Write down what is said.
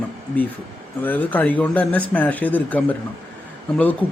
Beef, അതായത് കൈ കൊണ്ട് തന്നെ സ്മാഷ് ചെയ്തെടുക്കാൻ പറ്റണം. നമ്മളത്.